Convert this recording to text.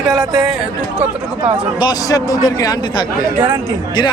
বেলাতে দুধ কতটুকু পাওয়া যাবে? 10 সের দুধের গ্যারান্টি থাকবে। গ্যারান্টি।